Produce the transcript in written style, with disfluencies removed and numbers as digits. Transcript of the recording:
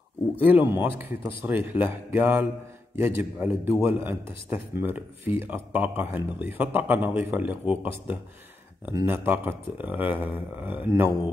وإيلون ماسك في تصريح له قال يجب على الدول أن تستثمر في الطاقة النظيفة. الطاقة النظيفة اللي هو قصده أن طاقة النووية.